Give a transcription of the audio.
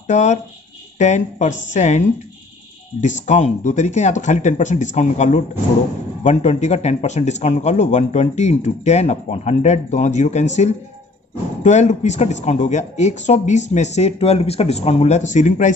After 10% discount. दो तरीके हैं, या तो खाली 10% डिस्काउंट निकाल लो, छोड़ो 120 का 10% डिस्काउंट निकाल लो, 120 into 10 upon 100, दोनों zero cancel, 12 rupees का डिस्काउंट हो गया। 120 में से 12 रुपीज़ का डिस्काउंट मिल रहा है, तो सेलिंग प्राइस।